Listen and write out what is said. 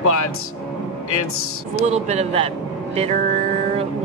But it's a little bit of that bitter.